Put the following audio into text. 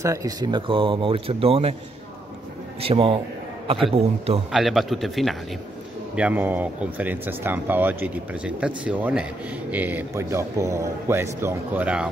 Il sindaco Maurizio Oddone, siamo a che punto? Alle battute finali. Abbiamo conferenza stampa oggi di presentazione e poi dopo questo ancora